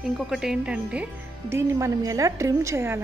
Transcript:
ఇంకొకటి ఏంటంటే దీన్ని మనం ఎలా ట్రిమ్ చేయాలి.